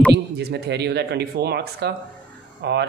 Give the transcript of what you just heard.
जिसमें थ्योरी होता है 24 मार्क्स का और।